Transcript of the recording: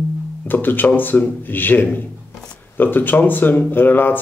Dotyczącym ziemi, dotyczącym relacji.